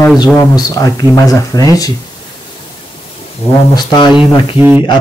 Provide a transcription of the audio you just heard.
Nós vamos aqui mais à frente. Vamos estar indo aqui.